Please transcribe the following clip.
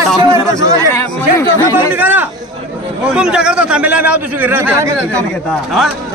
तुमच्याकरता थांबेल आम्ही आहोत घरी राहते. हा.